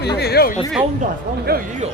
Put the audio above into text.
이미 형 이미 사온다, 사온다. 형 이미.